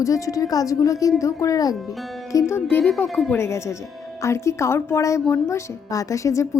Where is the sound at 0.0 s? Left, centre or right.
Left.